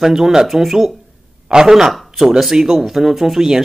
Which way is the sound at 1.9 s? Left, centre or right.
Centre.